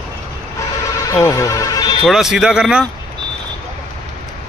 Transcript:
ओहो, थोड़ा सीधा करना।